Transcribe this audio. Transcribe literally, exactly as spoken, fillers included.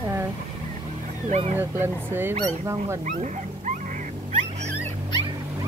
À, lượn ngược lần xuôi vẫy vòng vẫn bú.